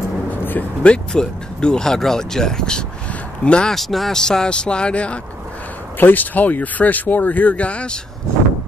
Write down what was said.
Okay, Bigfoot dual hydraulic jacks. Nice, nice size slide out. Place to haul your fresh water here, guys.